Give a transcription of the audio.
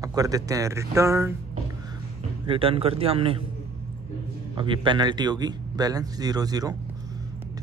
अब कर देते हैं रिटर्न, रिटर्न कर दिया हमने। अब ये पेनल्टी होगी, बैलेंस 0 0।